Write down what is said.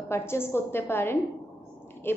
Purchase করতে পারেন।